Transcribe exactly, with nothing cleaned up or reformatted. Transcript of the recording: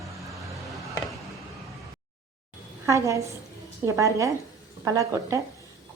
Hi guys, இங்கே பாருங்கள், பலாக்கொட்டை.